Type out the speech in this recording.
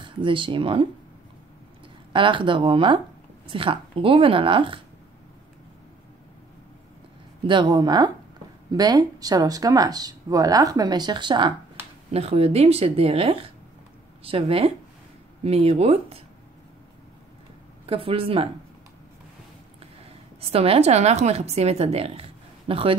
זה שמעון, הלך דרומה, סליחה, ראובן הלך דרומה ב-3 קמ"ש, והוא הלך במשך שעה. אנחנו יודעים שדרך שווה מהירות כפול זמן. זאת אומרת שאנחנו מחפשים את הדרך. אנחנו יודעים